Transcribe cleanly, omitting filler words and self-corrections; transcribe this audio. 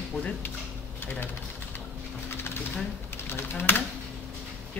Board 아니다, 아니다. Article write 하면은.